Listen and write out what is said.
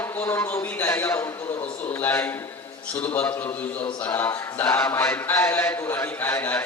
কোন নবী নাই, এমন কোন রাসূল নাই, শুধুমাত্র দুইজন ছাড়া, যারা মাইর খায় নাই, দৌড়ানি খায় নাই।